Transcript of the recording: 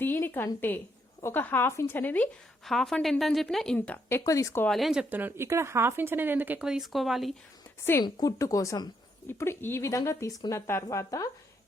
దీనికంటే ఒక half inch అనేది, హాఫ్ అంటే ఎంత అని చెప్పినా ఇంత ఎక్కువ తీసుకోవాలి అని చెప్తున్నాను. ఇక్కడ హాఫ్ ఇంచ్ అనేది ఎందుకు ఎక్కువ తీసుకోవాలి? సేమ్ కుట్టు కోసం. ఇప్పుడు ఈ విధంగా తీసుకున్న తర్వాత